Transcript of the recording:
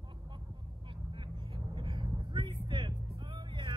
Greased it! Oh yeah.